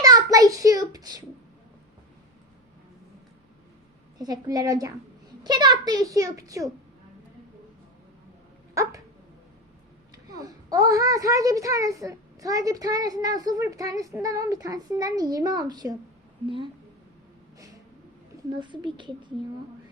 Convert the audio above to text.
Atlayışı. Piçu. Teşekkürler hocam. Kedi atlayışı. Piçu. Hop. Oha, sadece bir tanesinden 0, bir tanesinden 10, bir tanesinden de 20 almışım. Ne? Nasıl bir kedi ya?